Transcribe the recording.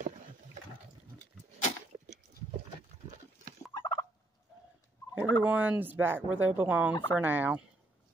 Everyone's back where they belong for now.